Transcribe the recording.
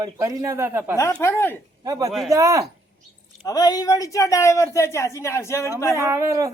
ફરી ના જાતા પાછા. ના ફરો ને. એ ભત્રીજા. હવે ઈ વળી ચો ડ્રાઈવર છે, ચાચીને આવશે વળી અમે પાછો. આવે.